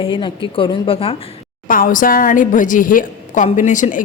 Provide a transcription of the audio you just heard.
हे नक्की करून बघा. पावसाळा आणि भजी हे कॉम्बिनेशन.